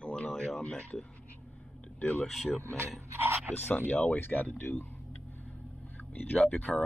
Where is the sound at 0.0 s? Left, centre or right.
Centre.